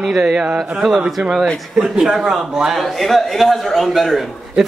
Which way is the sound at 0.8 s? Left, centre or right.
Centre.